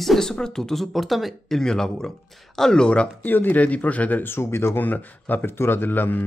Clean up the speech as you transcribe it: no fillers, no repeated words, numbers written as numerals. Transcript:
E soprattutto supporta me e il mio lavoro. Allora, io direi di procedere subito con l'apertura del